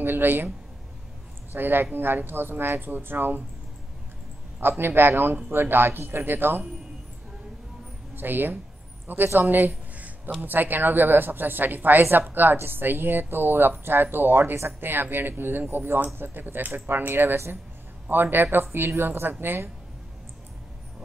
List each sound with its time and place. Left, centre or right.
0.0 s speech: right
1.5 s speech: right
4.6 s speech: right
8.2 s a woman's voice: right
9.9 s a sound: right
10.4 s a woman's voice: right